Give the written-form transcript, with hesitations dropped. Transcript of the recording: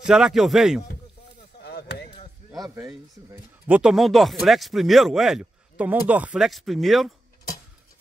Será que eu venho? Ah, vem. Ah, vem, isso vem. Vou tomar um Dorflex primeiro, Hélio. Tomar um Dorflex primeiro.